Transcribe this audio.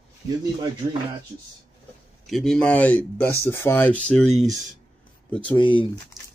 Give me my dream matches. Give me my best of five series between